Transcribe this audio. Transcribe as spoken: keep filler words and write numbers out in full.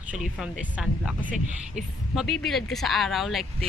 Actually from this sunblock. Kasi if mabibilad ka sa araw like this,